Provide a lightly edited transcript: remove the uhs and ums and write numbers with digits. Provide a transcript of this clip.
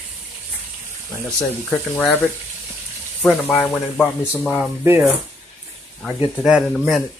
Like I said, we're cooking rabbit. A friend of mine went and bought me some beer. I'll get to that in a minute.